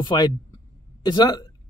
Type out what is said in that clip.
It's not.